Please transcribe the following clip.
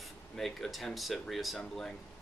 Make attempts at reassembling.